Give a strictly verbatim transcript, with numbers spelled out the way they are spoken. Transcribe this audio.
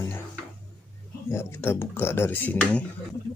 Ya, kita buka dari sini.